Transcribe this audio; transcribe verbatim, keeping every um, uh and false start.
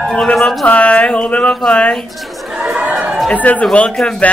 Hold them up high, hold them up high. It says welcome back.